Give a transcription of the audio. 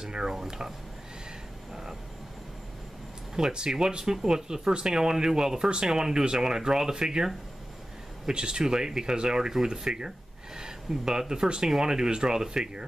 An arrow on top. Let's see, what's the first thing I want to do? Well, the first thing I want to do is I want to draw the figure, which is too late because I already drew the figure. But the first thing you want to do is draw the figure.